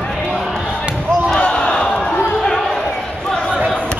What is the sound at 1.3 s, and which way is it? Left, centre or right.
Crowd, left.